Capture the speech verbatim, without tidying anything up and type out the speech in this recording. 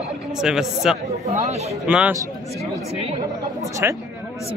صفر ستة اثناش اثناش سبعة وتسعين. شحال؟